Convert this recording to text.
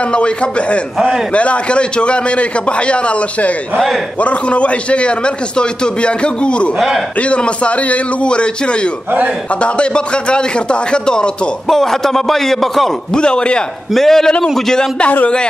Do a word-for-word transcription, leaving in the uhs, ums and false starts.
Way ka baxeen, meelaha kaley joogaanna inay ka baxayaana la sheegay. Wararkuna waxay sheegayaan meel kastoo Etoobiyaan ka guuro ciidan Masaariya in lagu wareejinayo. Hadda hadday bad ka qaadi karto ha ka doonato. Bow xataa maba iyo Bakool. Buda waryaa meelana munku jeedaan dhahroogay.